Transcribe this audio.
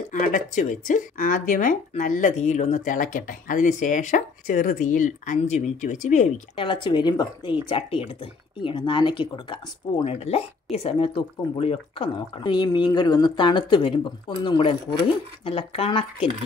അടച്ചു വെച്ച് ആദ്യമേ നല്ല തീയിലൊന്ന് തിളയ്ക്കട്ടെ. അതിന് ശേഷം ചെറു തീയിൽ 5 മിനിറ്റ് വെച്ച് വേവിക്കാം. തിളച്ച് വരുമ്പം ഈ ചട്ടി എടുത്ത് ഇങ്ങനെ നനക്കി കൊടുക്കാം. സ്പൂൺ ഇടല്ലേ. ഈ സമയത്ത് ഉപ്പും പുളിയൊക്കെ നോക്കണം. ഈ മീൻകറി ഒന്ന് തണുത്ത് വരുമ്പം ഒന്നും കൂടെ കുറുകി നല്ല കണക്കിന്.